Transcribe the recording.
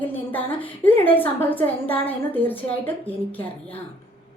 എന്താണ് ഇതിനിടയിൽ സംഭവിച്ചത് എന്താണ് എന്ന് തീർച്ചയായിട്ടും എനിക്കറിയാം.